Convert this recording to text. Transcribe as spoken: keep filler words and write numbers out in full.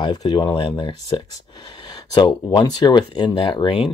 'cause you wanna land there, six. So once you're within that range,